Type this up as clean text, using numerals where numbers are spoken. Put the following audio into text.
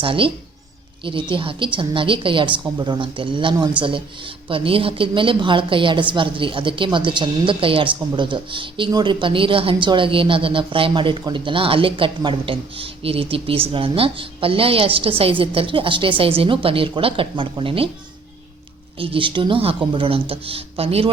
ಮಸಾಲೆ ಈ ರೀತಿ ಹಾಕಿ ಚೆನ್ನಾಗಿ ಕೈ ಆಡಿಸ್ಕೊಂಬಿಡೋಣ ಅಂತ ಎಲ್ಲನೂ ಒಂದ್ಸಲ. ಪನ್ನೀರ್ ಹಾಕಿದ ಮೇಲೆ ಭಾಳ ಕೈ ಆಡಿಸ್ಬಾರ್ದು ರೀ, ಅದಕ್ಕೆ ಮೊದಲು ಚಂದ ಕೈ ಆಡಿಸ್ಕೊಂಬಿಡೋದು. ಈಗ ನೋಡಿರಿ, ಪನ್ನೀರ್ ಹಂಚೊಳಗೆ ಏನು ಅದನ್ನು ಫ್ರೈ ಮಾಡಿ ಇಟ್ಕೊಂಡಿದ್ದೆಲ್ಲ, ಅಲ್ಲೇ ಕಟ್ ಮಾಡಿಬಿಟ್ಟೇನೆ ಈ ರೀತಿ ಪೀಸ್ಗಳನ್ನು. ಪಲ್ಯ ಎಷ್ಟು ಸೈಜ್ ಇತ್ತಲ್ರಿ, ಅಷ್ಟೇ ಸೈಜಿನೂ ಪನ್ನೀರ್ ಕೂಡ ಕಟ್ ಮಾಡ್ಕೊಂಡೇನಿ. ಈಗ ಇಷ್ಟೂ ಹಾಕೊಂಬಿಡೋಣ ಅಂತ ಪನ್ನೀರ್.